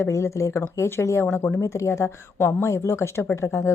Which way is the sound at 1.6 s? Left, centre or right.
Left.